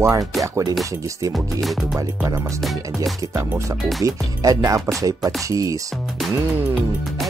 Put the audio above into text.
Warm kay ako din siyang gi-steam o giinit og balik para mas lami. And yes, kita mo sa ubi and naa pa say pa cheese.